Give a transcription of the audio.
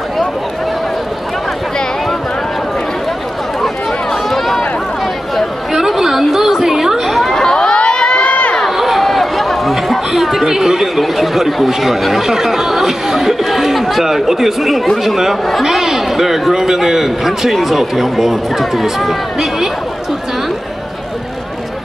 여러분 안 더우세요? 네, 그러기엔 너무 긴팔 입고 오신 거 아니에요? 자, 어떻게 숨 좀 고르셨나요? 네. 네, 그러면은 단체 인사 어떻게 한번 부탁드리겠습니다. 네, 조장.